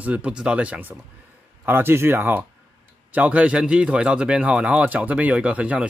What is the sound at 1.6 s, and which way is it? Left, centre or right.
Speech, right.